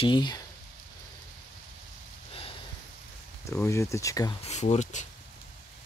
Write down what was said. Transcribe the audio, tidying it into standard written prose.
To už je teďka furt.